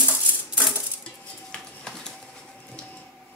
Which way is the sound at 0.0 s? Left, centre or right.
Centre.